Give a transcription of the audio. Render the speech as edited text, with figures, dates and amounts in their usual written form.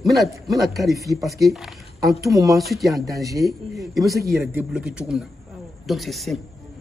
N bɛna cas de f'i ye parce que en tout moment, si tu es en danger, i bɛ se k'i yɛrɛ débloquer cogo min na. Donc c'est simple.